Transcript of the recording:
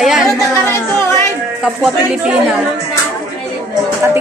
Ayan, mga kapwa Pilipina.